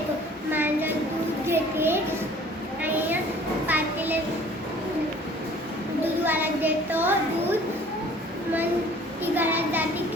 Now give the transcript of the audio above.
मांजर दूध घेते आणि पातेल्यात दूधवाला देतो दूध. मग ती घरात जाते.